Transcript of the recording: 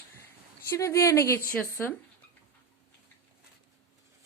Şimdi diğerine geçiyorsun.